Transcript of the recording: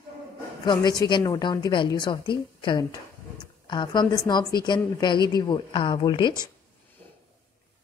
from which we can note down the values of the current. From this knob we can vary the voltage.